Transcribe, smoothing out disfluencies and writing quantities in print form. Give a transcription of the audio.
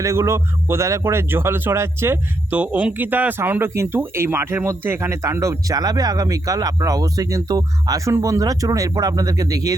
ছেলেগুলো কোদালে করে জল ছড়াচ্ছে। তো অঙ্কিতা সাউন্ডও কিন্তু এই মাঠের মধ্যে এখানে তাণ্ডব চালাবে আগামীকাল। আপনারা অবশ্যই কিন্তু আসুন বন্ধুরা। চলুন এরপর আপনাদেরকে দেখিয়ে।